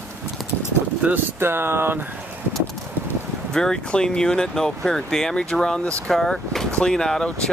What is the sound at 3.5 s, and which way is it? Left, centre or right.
Speech, centre.